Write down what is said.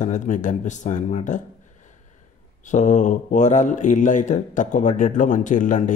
అనేది మీకు కనిపిస్తాయి అన్నమాట. సో ఓవరాల్ ఇల్లు అయితే తక్కువ బడ్జెట్లో మంచి ఇల్లు అండి.